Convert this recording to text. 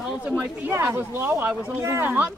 I was in my feet. I was low. I was holding on.